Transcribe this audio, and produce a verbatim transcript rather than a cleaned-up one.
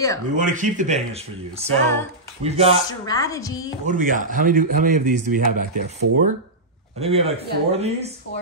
We want to keep the bangers for you. So uh, we've got strategy. What do we got? How many do, how many of these do we have back there? Four? I think we have like yeah. four of these. Four.